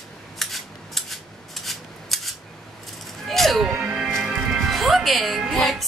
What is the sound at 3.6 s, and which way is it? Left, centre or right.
Music, centre.